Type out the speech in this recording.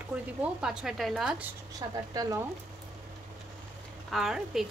করে দিব 5-6টা এলাচ, 7-8টা লং আর তেজ।